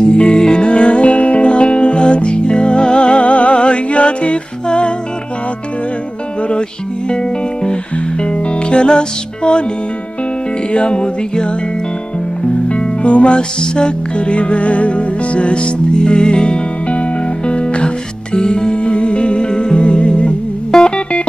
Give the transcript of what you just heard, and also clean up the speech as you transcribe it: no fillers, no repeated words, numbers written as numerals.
Σύννεφα πλατιά, γιατί φέρατε βροχή και λασπώνει η αμμουδιά που μας έκρυβε ζεστή καυτή.